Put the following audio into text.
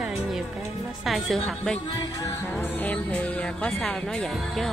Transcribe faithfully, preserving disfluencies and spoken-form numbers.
Nhiều cái nó sai sự thật đi. Đó, em thì có sao em nói vậy chứ.